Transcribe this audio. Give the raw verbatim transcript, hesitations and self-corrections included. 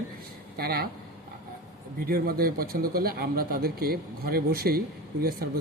তারা ভিডিওর মাধ্যমে পছন্দ করলে আমরা তাদেরকে ঘরে বসেই কুরিয়ার সার্ভিস।